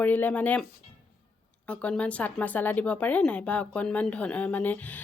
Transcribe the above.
কৰিলে মানে অকণমান চাট মছলা দিব পাৰে, নাইবা অকণমান মানে।